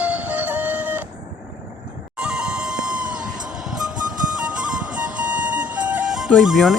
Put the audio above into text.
তো এই ব্রিয়ন,